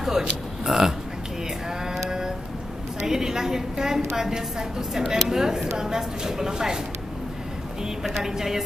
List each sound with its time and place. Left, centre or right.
0.7 s a woman's voice: centre
2.0 s a sound: right
4.4 s a woman's voice: centre
8.2 s a woman's voice: centre